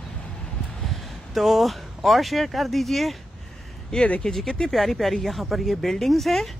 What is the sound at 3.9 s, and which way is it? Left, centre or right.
Speech, centre.